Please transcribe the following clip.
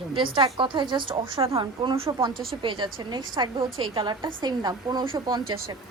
ড্রেসটা এক কথায় জাস্ট অসাধারণ, 1550-এ পেয়ে যাচ্ছে। নেক্সট থাকবে হচ্ছে এই কালারটা, সেম দাম 1550-এ।